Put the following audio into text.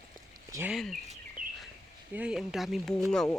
Yan. Yay, ang daming bunga oh.